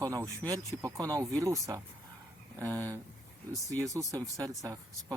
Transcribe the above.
Pokonał śmierć i pokonał wirusa. Z Jezusem w sercach.